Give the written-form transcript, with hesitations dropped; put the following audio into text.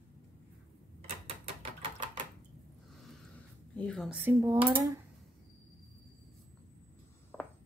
E vamos embora.